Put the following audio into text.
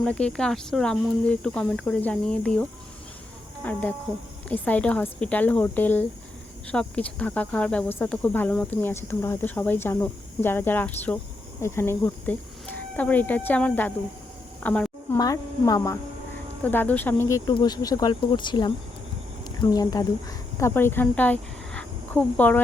তোমরা কে কে আসছো রাম মন্দির একটু কমেন্ট করে জানিয়ে দিও। আর দেখো এই সাইডে হসপিটাল, হোটেল সব কিছু থাকা খাওয়ার ব্যবস্থা তো খুব ভালো মতনই আছে, তোমরা হয়তো সবাই জানো যারা যারা আসছো এখানে ঘুরতে। তারপর এটা হচ্ছে আমার দাদু, আমার মার মামা। তো দাদুর সামনে গিয়ে একটু বসে বসে গল্প করছিলাম আমি আর দাদু। তারপর এখানটায় খুব বড়।